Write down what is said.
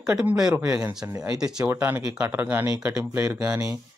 Cutting player ఉపయోగించండి. అయితే చివటానికి cutter కానీ కటింగ్ ప్లేయర్ కానీ.